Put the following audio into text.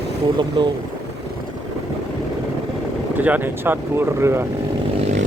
ภูลมโล อุทยานแห่งชาติภูเรือ